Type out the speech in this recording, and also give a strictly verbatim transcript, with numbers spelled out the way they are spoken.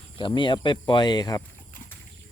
ก็มีเอาไปปล่อยครับ